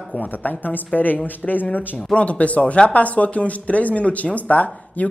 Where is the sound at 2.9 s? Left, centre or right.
Left.